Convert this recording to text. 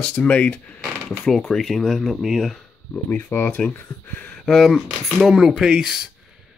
Custom made. The floor creaking there, not me farting. Phenomenal piece.